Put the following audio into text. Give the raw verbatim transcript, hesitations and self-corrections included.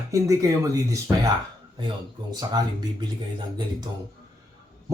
Hindi kayo madidismaya. Ayun, kung sakaling bibili kayo ng ganitong.